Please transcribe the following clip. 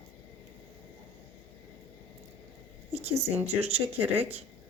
2 zincir çekerek.